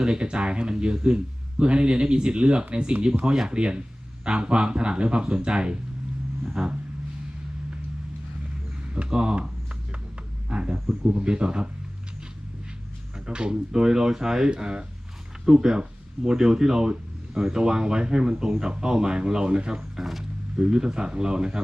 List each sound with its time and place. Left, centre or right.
0.0 s speech: right
9.0 s speech: centre
10.5 s speech: right
13.2 s speech: right